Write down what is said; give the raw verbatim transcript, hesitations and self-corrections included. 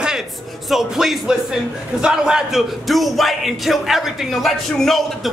Heads. So please listen, because I don't have to do right and kill everything to let you know that the